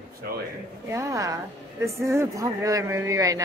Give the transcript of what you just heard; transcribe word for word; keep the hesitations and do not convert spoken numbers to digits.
Showing. Yeah, this is a popular movie right now.